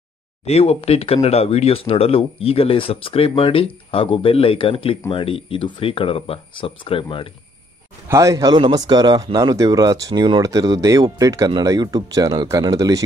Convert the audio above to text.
Dev update Kannada videos ನೋಡಲು ಈಗಲೇ subscribe ಮಾಡಿ ಹಾಗೂ bell icon click ಮಾಡಿ. ಇದು ಫ್ರೀ ಕಣರಪ್ಪ, ಸಬ್ಸ್ಕ್ರೈಬ್ ಮಾಡಿ. ಹಾಯ್, ಹಲೋ, ನಮಸ್ಕಾರ. ನಾನು ದೇವರಾಜ್. ನೀವು ನೋಡ್ತಿರೋದು Dev update Kannada YouTube channel. ಕನ್ನಡದಲ್ಲಿ.